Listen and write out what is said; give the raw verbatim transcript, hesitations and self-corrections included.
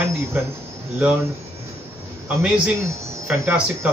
You can learn amazing, fantastic.